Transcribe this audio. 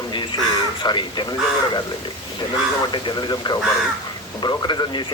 చేసే, sorry, journalism కూడా కాదులేండి, జర్నలిజం అంటే జర్నలిజంకి అవమానం, బ్రోకరిజం చేసే.